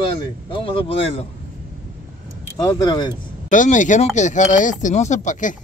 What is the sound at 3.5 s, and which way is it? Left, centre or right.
Speech, left.